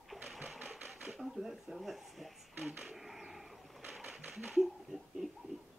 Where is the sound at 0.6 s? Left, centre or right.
Right.